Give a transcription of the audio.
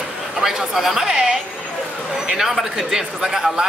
All right, y'all, so I got my bag. And now I'm about to condense because I got a lot.